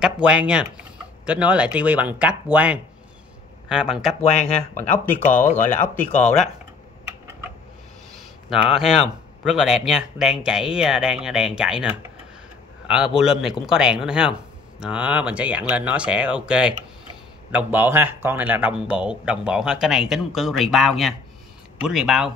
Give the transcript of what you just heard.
Cáp quang nha, kết nối lại tivi bằng cáp quang ha, bằng cáp quang ha, bằng optical, gọi là optical đó. Đó, thấy không, rất là đẹp nha, đang chảy, đang đèn chạy nè, ở volume này cũng có đèn nữa nè, thấy không? Đó, mình sẽ dặn lên nó sẽ ok, đồng bộ ha, con này là đồng bộ, đồng bộ ha. Cái này tính cứ rebound nha, quýnh rebound.